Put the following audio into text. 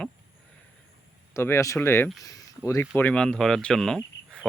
তবে আসলে অধিক পরিমাণ ধরার জন্য।